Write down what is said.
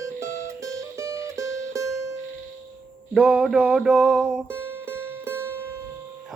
โด โด โด